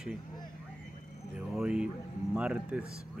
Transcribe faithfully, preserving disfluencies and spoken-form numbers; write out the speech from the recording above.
De hoy, martes